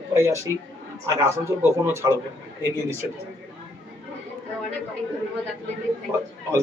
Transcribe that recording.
পাই আসি, আর আসানসোল কখনো ছাড়বো না, এই নিয়ে নিশ্চিত। তো অনেক অনেক ধন্যবাদ আপনাকে। Thank you.